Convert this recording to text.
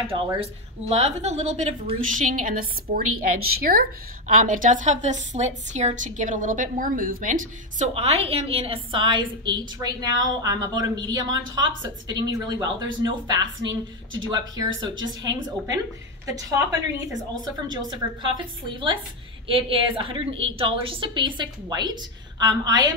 Love the little bit of ruching and the sporty edge here. It does have the slits here to give it a little bit more movement. So I am in a size 8 right now. I'm about a medium on top, so it's fitting me really well. There's no fastening to do up here, so it just hangs open. The top underneath is also from Joseph Ribkoff. It's sleeveless. It is $108, just a basic white. I am